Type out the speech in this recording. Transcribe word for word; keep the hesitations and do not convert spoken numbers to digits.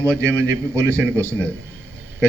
నమోదు చేయమని చెప్పి పోలీస్ స్టేషన్కి వస్తున్నది.